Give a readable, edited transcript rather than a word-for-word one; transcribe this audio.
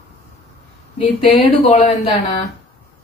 ഇനി third column എന്താണ്?